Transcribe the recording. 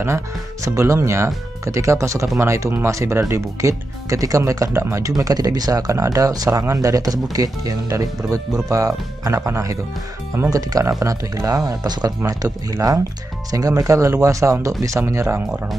Karena sebelumnya ketika pasukan pemanah itu masih berada di bukit, ketika mereka hendak maju mereka tidak bisa karena ada serangan dari atas bukit yang dari berupa anak panah itu. Namun ketika anak panah itu hilang, pasukan pemanah itu hilang, sehingga mereka leluasa untuk bisa menyerang orang.